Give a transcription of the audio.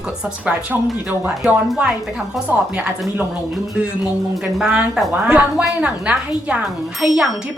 กด subscribe ช่องพีเอาไว้ย้อนวัยไปทำข้อสอบเนี่ยอาจจะมีหลงหลงลืมลืมงงงๆกันบ้าง แต่ว่าย้อนวัยหนังหน้าให้ young ให้ young ที่